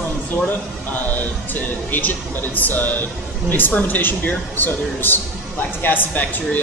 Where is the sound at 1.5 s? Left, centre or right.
Left.